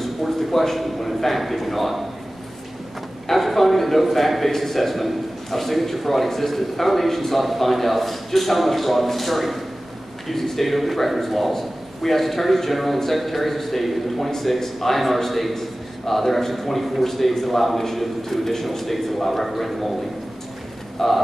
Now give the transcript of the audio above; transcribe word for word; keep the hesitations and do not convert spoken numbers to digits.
Supports the question when in fact they do not. After finding that no fact-based assessment of signature fraud existed, the Foundation sought to find out just how much fraud was occurring. Using state open records laws, we asked attorneys general and secretaries of state in the twenty-six I N R states, uh, there are actually twenty-four states that allow initiatives and two additional states that allow referendum only. Uh,